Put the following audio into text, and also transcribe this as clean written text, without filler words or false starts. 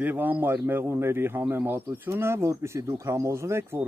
Եւ անմայր մեղուների համեմատությունը, որպեսզի դուք համոզվեք, որ